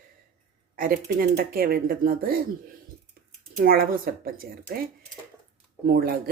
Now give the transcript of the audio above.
അരപ്പിന് എന്തൊക്കെയാണ് വേണ്ടുന്നത്? മുളക് സ്വല്പം ചേർക്ക്. മുളക്.